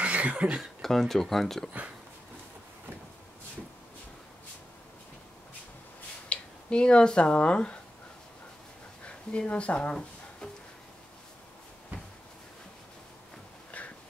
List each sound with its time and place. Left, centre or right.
0.0 s speech: right
0.6 s speech: centre
6.2 s speech: left
9.0 s speech: left
13.7 s a sound: left